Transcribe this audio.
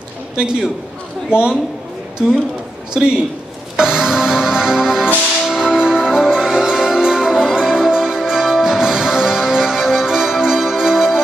Thank you. 1, 2, 3.